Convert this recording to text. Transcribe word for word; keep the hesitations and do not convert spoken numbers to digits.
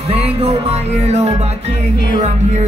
Van Gogh my earlobe, I can't hear, I'm here.